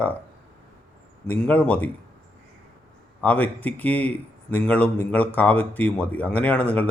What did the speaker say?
നിങ്ങൾ മതി. ആ വ്യക്തിക്ക് നിങ്ങളും നിങ്ങൾക്ക് ആ വ്യക്തിയും മതി. അങ്ങനെയാണ് നിങ്ങളുടെ.